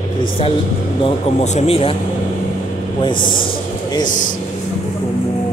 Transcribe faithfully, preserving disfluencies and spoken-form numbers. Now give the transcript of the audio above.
Cristal, como se mira, pues es como